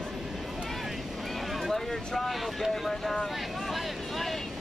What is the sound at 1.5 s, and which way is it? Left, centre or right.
Vehicle, centre.